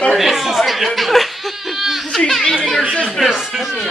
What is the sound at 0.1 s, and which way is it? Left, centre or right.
Chuckle, centre.